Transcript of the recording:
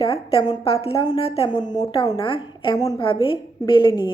তেমন পাতলাও না তেমন মোটাও না, এমনভাবে বেলে নিয়ে।